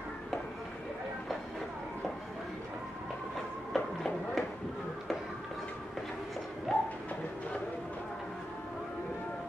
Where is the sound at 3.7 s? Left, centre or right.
Centre.